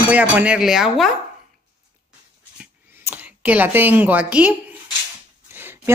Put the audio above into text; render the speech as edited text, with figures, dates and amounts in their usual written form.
Voy a ponerle agua, que la tengo aquí. Voy